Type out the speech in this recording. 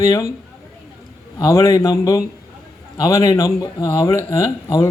அவளை நம்பும், அவனை நம்பு, அவளை.